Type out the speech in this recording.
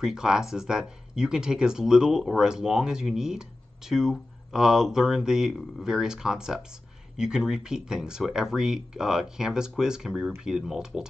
Preclass is that you can take as little or as long as you need to learn the various concepts. You can repeat things, so every Canvas quiz can be repeated multiple